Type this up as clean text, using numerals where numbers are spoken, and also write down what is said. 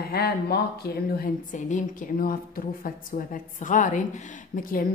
عامة كيعملوها للتعليم، كيعملوها في الظروفات التوابات صغارين، ما كيعملوا.